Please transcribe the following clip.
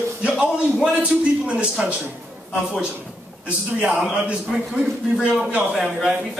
You're only one or two people in this country, unfortunately. This is the reality. Can we be real? We all family, right? We